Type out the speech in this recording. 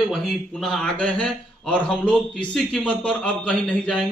वहीं पुनः आ गए हैं और हम लोग किसी कीमत पर अब कहीं नहीं जाएंगे।